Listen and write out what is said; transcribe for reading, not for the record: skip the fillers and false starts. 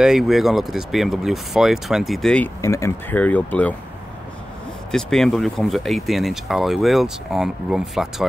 Today we're going to look at this BMW 520d in Imperial Blue. This BMW comes with 18-inch alloy wheels on run flat tyres.